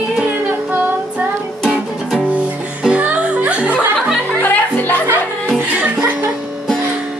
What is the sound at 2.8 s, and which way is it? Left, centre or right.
Music, centre.